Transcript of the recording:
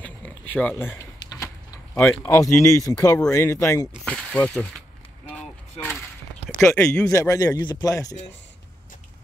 Shortly. All right, also you need some cover or anything for us to... No, so... Hey, use that right there. Use the plastic. This.